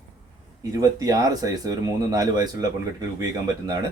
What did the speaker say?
26 size, ഒരു 3-4 വയസ്സുള്ള പെൺകുട്ടികൾ ഉപയോഗിക്കാൻ പറ്റുന്നതാണ്.